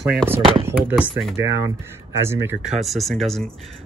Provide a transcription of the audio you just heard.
Clamps are what hold this thing down as you make your cuts. This thing doesn't